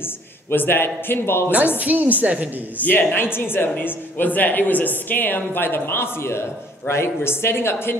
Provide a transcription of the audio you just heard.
Was that pinball was 1970s. Yeah, 1970s, was that it was a scam by the mafia, right? We're setting up pinball.